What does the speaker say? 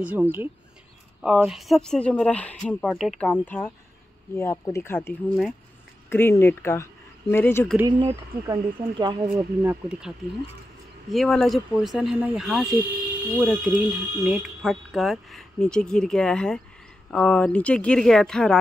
होंगी। और सबसे जो मेरा इम्पोर्टेंट काम था ये आपको दिखाती हूँ मैं, ग्रीन नेट का। मेरे जो ग्रीन नेट की कंडीशन क्या है वो अभी मैं आपको दिखाती हूँ। ये वाला जो पोर्शन है ना, यहाँ से पूरा ग्रीन नेट फट कर नीचे गिर गया है और नीचे गिर गया था।